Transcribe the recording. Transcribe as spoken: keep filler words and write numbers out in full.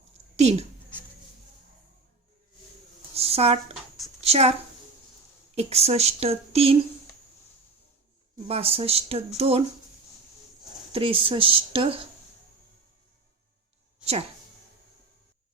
तीन, साठ चार, एकसष्ट तीन, बासष्ट दोन, त्रेसष्ट चार.